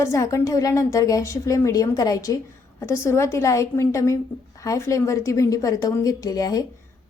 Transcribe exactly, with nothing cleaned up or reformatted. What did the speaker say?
तर झाकण ठेवल्यानंतर गॅसची फ्लेम मिडियम करायची. आता सुरुवातीला एक मिनटं मी हाय फ्लेमवरती भेंडी परतवून घेतलेली आहे.